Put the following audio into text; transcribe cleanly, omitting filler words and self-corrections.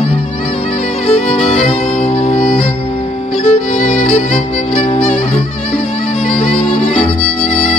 (no speech)